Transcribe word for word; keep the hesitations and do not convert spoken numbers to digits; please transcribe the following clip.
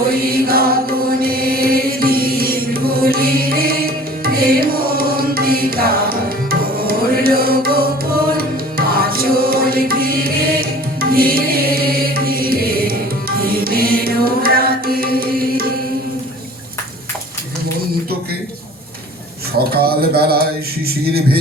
ওই গগনের দ্বীপগুলি রে হেমন্তিকা করলো গোপন আঁচল ঘিরে ধীরে ধীরে হিমের রাতে। হেমন্তকে সকাল বেলায় শিশির।